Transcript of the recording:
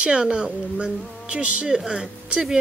下呢，我们就是这边。